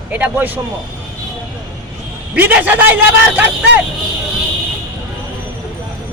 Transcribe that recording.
এটা বৈষম্য। বিদেশে যাই লেবার কাটতে।